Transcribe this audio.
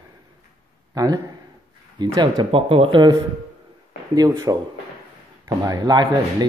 但係咧，然之後就駁嗰個 earth、neutral 同埋 live 咧嚟。